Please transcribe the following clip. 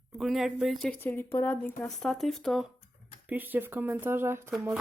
Ogólnie jak będziecie chcieli poradnik na statyw, to piszcie w komentarzach, to może.